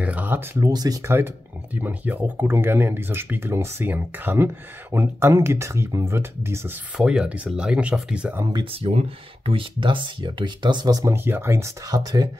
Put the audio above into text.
Ratlosigkeit, die man hier auch gut und gerne in dieser Spiegelung sehen kann. Und angetrieben wird dieses Feuer, diese Leidenschaft, diese Ambition durch das hier, durch das, was man hier einst hatte.